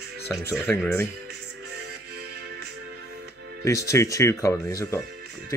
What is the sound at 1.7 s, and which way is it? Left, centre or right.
Music, right.